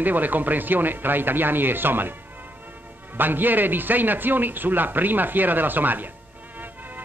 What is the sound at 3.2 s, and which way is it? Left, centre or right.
Speech, right.